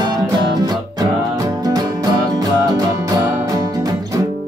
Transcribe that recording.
Pa, pa, pa, pa, pa, pa.